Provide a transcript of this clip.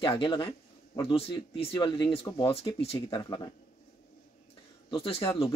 के आगे लगाएं और दूसरी तीसरी वाली रिंग इसको बॉल्स के पीछे की तरफ लगाएं। दोस्तों इसके साथ।